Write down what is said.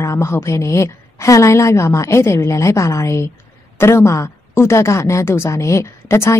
တာမဟုတ်ဖဲနဲ့ ဟန်လိုင်းလာရွာမှာဧည့်သည်တွေလည်းလိုက်ပါလာတယ်။သူတို့မှာဥသက်ကနန်းသူစားနဲ့တခြား